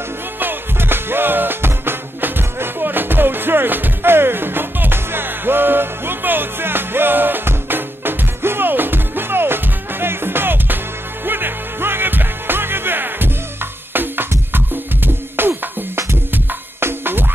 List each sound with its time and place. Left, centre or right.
0.4 s music: right
15.4 s music: right
16.8 s music: right